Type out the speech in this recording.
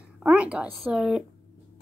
Alright guys, so